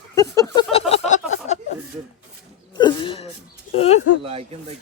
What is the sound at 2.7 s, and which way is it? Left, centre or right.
A man's voice, centre.